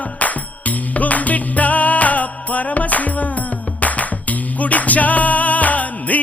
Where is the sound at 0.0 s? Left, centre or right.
Left.